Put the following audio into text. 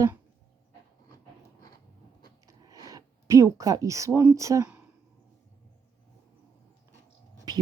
Piłka i słońce.